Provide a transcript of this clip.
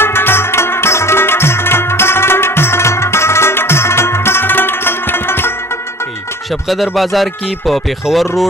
شبقدر بازار کې په پېښور روډ.